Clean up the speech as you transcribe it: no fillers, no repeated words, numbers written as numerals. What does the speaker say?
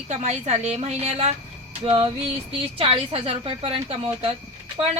कमाई झाली, महिन्याला 20, 30, 40 हजार रुपयेपर्यंत कमवतात. पण.